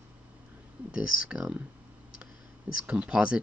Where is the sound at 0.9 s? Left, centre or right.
Centre.